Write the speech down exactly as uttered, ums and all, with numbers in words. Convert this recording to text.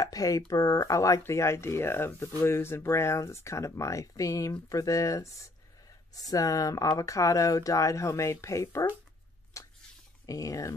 Paper. I like the idea of the blues and browns. It's kind of my theme for this. Some avocado dyed homemade paper and